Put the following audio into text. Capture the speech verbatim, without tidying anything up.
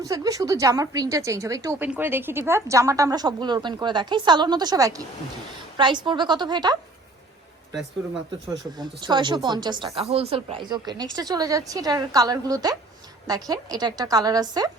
থাকবে, শুধু জামার প্রিন্টটা চেঞ্জ হবে। একটু ওপেন করে দেখিয়ে দিবে জামাটা, আমরা সবগুলো ওপেন করে দেখাই। সালোয়ার তো সব একই। প্রাইস পড়বে কত ভাই এটা? প্রাইস পড়বে মাত্র ছয়শো পঞ্চাশ। ছয়শো পঞ্চাশ টাকা wholesale price. ওকে, নেক্সটে চলে যাচ্ছি এটার কালারগুলোতে। দেখেন, এটা একটা কালার আছে।